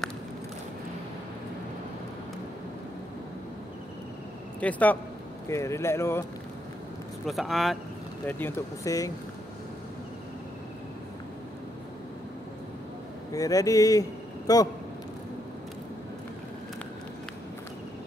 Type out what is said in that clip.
Okay, stop. Okay, relax dulu. 10 saat. Ready untuk pusing. Okay, ready. Go.